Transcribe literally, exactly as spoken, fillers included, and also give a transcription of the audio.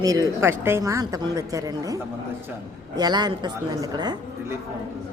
మీరు ఫస్ట్ టైమా, అంతకుముందు వచ్చారండి? అంతమంది వచ్చాను. ఎలా అనిపిస్తుందండి ఇక్కడ? రిలీఫ్ ఉంటుంది.